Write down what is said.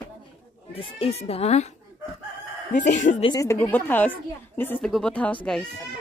This is the gubot house. This is the gubot house, guys.